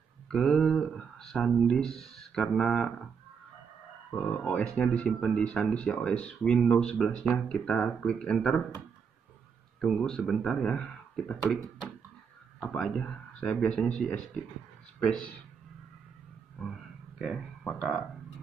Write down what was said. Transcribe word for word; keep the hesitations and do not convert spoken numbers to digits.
Ke SanDisk karena eh, O S-nya disimpan di SanDisk ya, O S Windows sebelas-nya. Kita klik enter. Tunggu sebentar ya, kita klik apa aja. Saya biasanya sih escape space. Oke, maka.